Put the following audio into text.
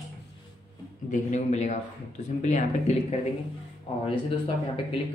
देखने को मिलेगा आपको। तो सिंपली यहाँ पे क्लिक कर देंगे और जैसे दोस्तों आप यहाँ पे क्लिक।